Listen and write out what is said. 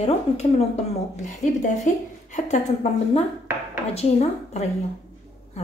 نكملوا نطمو بالحليب دافي حتى تنطم لنا عجينه طرية.